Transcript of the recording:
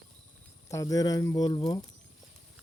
তাদের আমি বলবো।